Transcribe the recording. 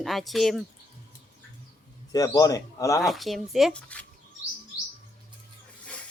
อาชิม แซ่บบ่นี่เอาละ อาชิมสิ